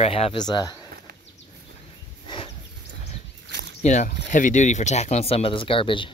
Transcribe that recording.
I have is a, you know, heavy duty for tackling some of this garbage.